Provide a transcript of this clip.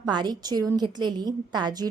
बारीक चिरून घेतलेली ताजी.